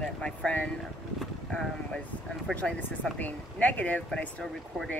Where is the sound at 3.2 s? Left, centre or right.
Left.